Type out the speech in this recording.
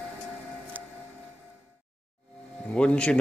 And wouldn't you